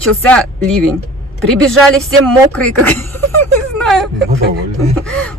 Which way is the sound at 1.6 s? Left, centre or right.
Centre.